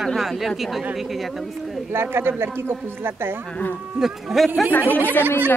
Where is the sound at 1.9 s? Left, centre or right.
Right.